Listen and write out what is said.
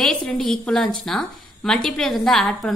Base ரெண்டு ஈக்குவலாக இருந்துச்சுன்னா மல்டிப்ளை இருந்தால் ஆட் பண்ணணும்.